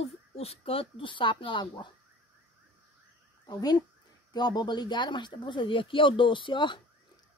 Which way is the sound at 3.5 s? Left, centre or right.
Left.